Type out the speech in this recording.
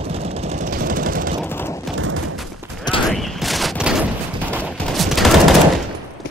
Nice.